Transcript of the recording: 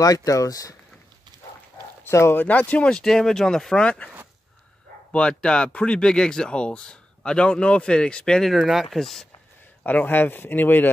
Like those. So not too much damage on the front, but pretty big exit holes. I don't know if it expanded or not because I don't have any way to.